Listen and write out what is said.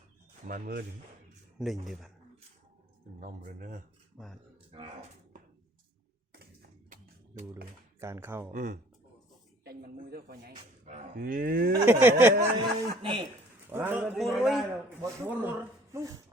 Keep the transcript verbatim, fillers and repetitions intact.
มันมือถึง ดิ่งดีบัด น้อมเลยเนอะ มาดูดูการเข้า อืม ใจมันมือด้วยพอไง นี่ นี่ มุรุย บดมุรุ